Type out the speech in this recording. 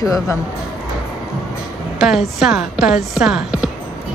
Two of them. Buzzsaw, buzzsaw.